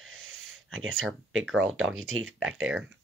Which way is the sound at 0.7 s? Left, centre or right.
Right.